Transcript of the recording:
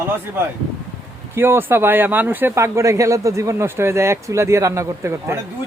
ভালো আছি ভাই। কি অবস্থা ভাই? মানুষে পাকঘরে গেলে তো জীবন নষ্ট হয়ে যায় এক চুলা দিয়ে রান্না করতে করতে। মানে দুই।